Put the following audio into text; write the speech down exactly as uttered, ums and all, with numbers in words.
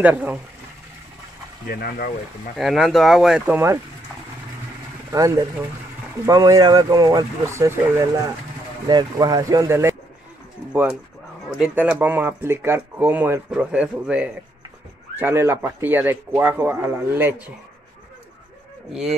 Anderson. Llenando agua de tomar. Llenando agua de tomar. Anderson. Vamos a ir a ver cómo va el proceso de la de cuajación de leche. Bueno, ahorita les vamos a explicar cómo es el proceso de echarle la pastilla de cuajo a la leche. Y